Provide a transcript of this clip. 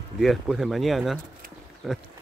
El día después de mañana.